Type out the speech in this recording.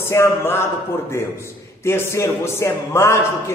Você é amado por Deus. Terceiro, você é mais do que